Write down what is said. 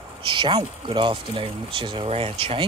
Shout good afternoon, which is a rare change.